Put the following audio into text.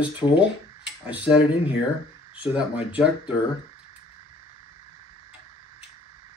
This tool, I set it in here so that my jector